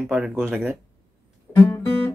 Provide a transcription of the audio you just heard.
Part, it goes like that.